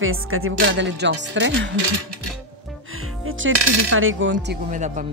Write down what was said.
Pesca, tipo quella delle giostre, e cerchi di fare i conti come da bambino.